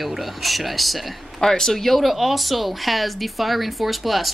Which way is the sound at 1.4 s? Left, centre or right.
Centre.